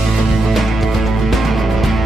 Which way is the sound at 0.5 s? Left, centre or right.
Centre.